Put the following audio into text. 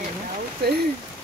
Não sei.